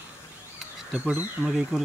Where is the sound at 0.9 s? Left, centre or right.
Right.